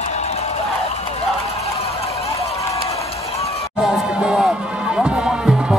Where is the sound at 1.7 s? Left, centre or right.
Left.